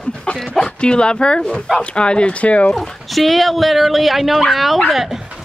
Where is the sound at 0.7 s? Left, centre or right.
Left.